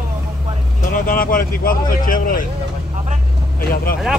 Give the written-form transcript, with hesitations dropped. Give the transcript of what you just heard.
Esto no está en la 44, eso es Chevrolet. Allá atrás. Allá.